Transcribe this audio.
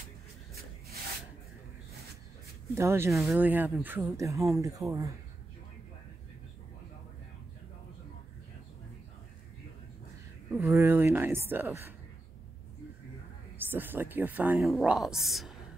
Dollar General really have improved their home decor. Really nice stuff. Stuff like you'll find in Ross.